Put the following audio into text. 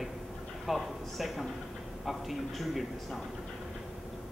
Half of a second after you triggered the sound.